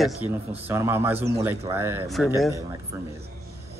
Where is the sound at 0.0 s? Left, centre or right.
Centre.